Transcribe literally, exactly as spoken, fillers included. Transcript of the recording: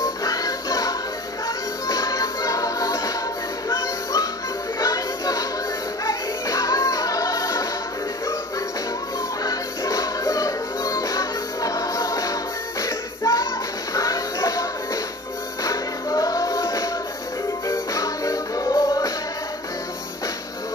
I am more than this. I am more than this. I am more than this. I am more than this. So much more. I am more than this. I am more than this. I am more than this. I am more than this.